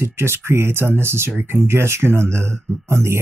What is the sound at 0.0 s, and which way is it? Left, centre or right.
Speech, right.